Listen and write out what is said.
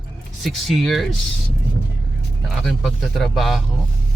6 years ng aking pagtatrabaho.